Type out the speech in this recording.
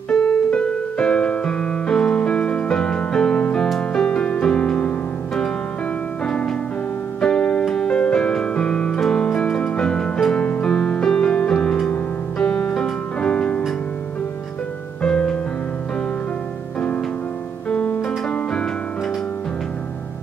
(no speech)